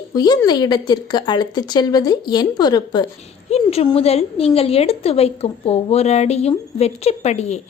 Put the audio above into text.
உயர்ந்த இடத்திற்கு அழைத்துச் செல்வது என் பொறுப்பு. இன்று முதல் நீங்கள் எடுத்து வைக்கும் ஒவ்வொரு அடியும் வெற்றிப்படியே.